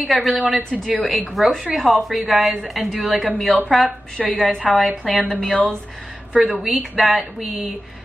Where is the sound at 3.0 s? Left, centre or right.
Centre.